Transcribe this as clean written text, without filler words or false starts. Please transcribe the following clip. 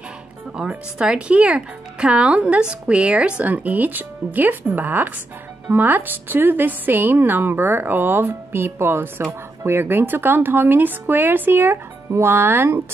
Or start here. Count the squares on each gift box matched to the same number of people. So we are going to count how many squares here. 1,